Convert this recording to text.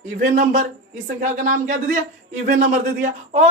Even number, इस संख्या का नाम क्या दे दिया, इवन नंबर दे दिया। और।